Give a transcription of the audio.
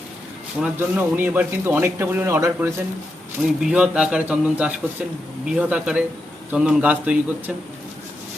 ওনার জন্য উনি এবার কিন্তু অনেকটা পরিমাণে অর্ডার করেছেন। উনি বৃহৎ আকারে চন্দন চাষ করছেন, বৃহৎ আকারে চন্দন গাছ তৈরি করছেন।